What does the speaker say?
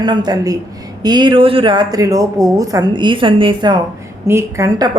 తల్లి. ఈరోజు రాత్రిలోపు ఈ సందేశం నీ కంట.